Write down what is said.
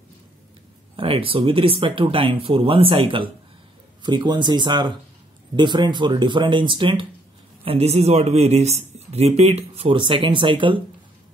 Right, so with respect to time, for one cycle, frequencies are different for a different instant, and this is what we repeat for second cycle.